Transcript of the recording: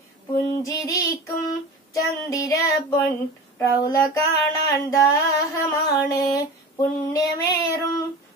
പുഞ്ചിരിക്കും ചന്ദിര പൊൻ റൗള കാണാൻ ദാഹമാണ്. പുണ്യമേറും.